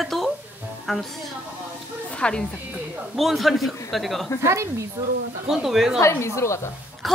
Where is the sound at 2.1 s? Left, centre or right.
Centre.